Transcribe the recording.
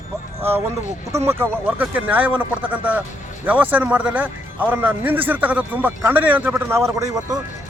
ಒಂದು ಕುಟುಂಬಕ್ಕೆ ವರ್ಗಕ್ಕೆ ನ್ಯಾಯವನ್ನು ಕೊಡ್ತಕ್ಕಂಥ ವ್ಯವಸ್ಥೆಯನ್ನು ಮಾಡ್ದಲೆ ಅವರನ್ನು ನಿಂದಿಸಿರ್ತಕ್ಕಂಥ ತುಂಬ ಖಂಡನೀಯ ಅಂತ ಹೇಳ್ಬಿಟ್ಟು ನಾವಾರು ಕೂಡ ಇವತ್ತು.